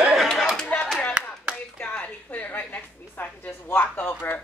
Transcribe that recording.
I opened up here, I thought, praise God. He put it right next to me so I could just walk over.